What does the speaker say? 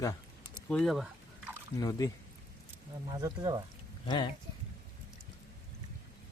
কই যাবা? নদী। মাছ ধরতে যাবা? হ্যাঁ।